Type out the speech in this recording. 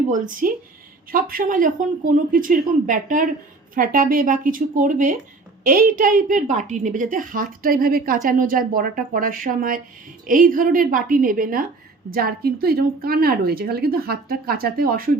বলছি, সবসময় যখন কোনো কিছু এরকম ব্যাটার ফেটাবে বা কিছু করবে, এই টাইপের বাটি নেবে, যাতে হাতটা এইভাবে কাচানো যায় বড়াটা করার সময়। এই ধরনের বাটি নেবে না যার কিন্তু এরকম কানা রয়েছে, তাহলে কিন্তু হাতটা কাচাতে অসুবিধা।